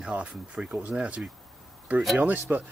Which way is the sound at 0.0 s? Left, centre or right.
Right.